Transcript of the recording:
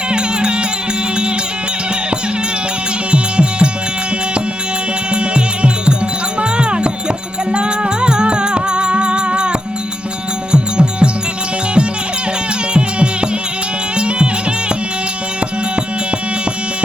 அம்மா, அந்த சிவத்துக்கெல்லாம்.